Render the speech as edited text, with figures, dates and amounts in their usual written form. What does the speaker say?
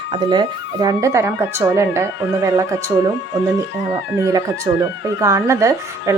അതിൽ രണ്ട് തരം കച്ചോലുണ്ട്. ഒന്ന് വെള്ള കച്ചോലും ഒന്ന് നീല കച്ചോലും. അപ്പോൾ ഈ കാണുന്നത് വെള്ള